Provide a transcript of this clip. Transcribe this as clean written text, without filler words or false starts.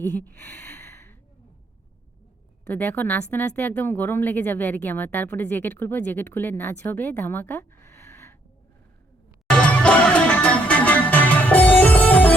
তো দেখো নাচতে নাচতে একদম গরম লেগে যাবে আর কি আমার। তারপরে জ্যাকেট খুলবো, জ্যাকেট খুলে নাচ হবে ধামাকা।